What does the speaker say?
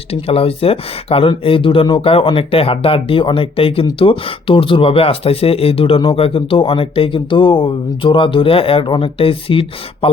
খেলা হয়েছে, কারণ এই দুটো নৌকায় অনেকটাই হাড্ডাহাড্ডি, অনেকটাই কিন্তু তোড়জোড়ভাবে আসতেছে। এই দুটো নৌকা কিন্তু অনেকটাই কিন্তু জোড়া ধরে অনেকটাই সিট।